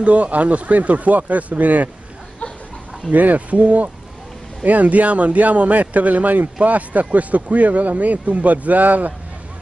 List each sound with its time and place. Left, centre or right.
0.0 s speech: right
3.1 s speech: right